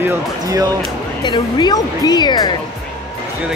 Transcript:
Real deal. Get a real beard. He's gonna